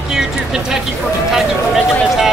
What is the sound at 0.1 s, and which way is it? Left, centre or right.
Vehicle, centre.